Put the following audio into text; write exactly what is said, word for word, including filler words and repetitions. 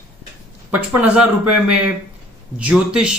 पचपन हजार रुपए में ज्योतिष।